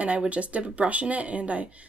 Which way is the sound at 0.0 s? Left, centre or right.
Right.